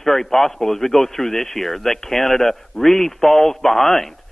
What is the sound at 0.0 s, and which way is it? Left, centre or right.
A man's voice, centre.